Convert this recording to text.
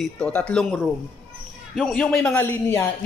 Dito, tatlong room. Yung may mga linya.